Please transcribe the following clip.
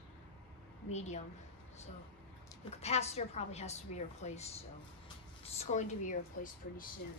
Medium. So the capacitor probably has to be replaced, so it's going to be replaced pretty soon.